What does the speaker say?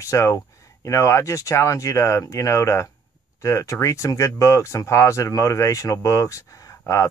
So, you know, I just challenge you to, you know, to read some good books, some positive motivational books.